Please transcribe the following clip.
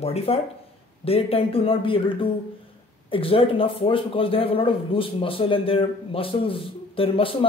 Body fat, they tend to not be able to exert enough force because they have a lot of loose muscle and their muscle mass.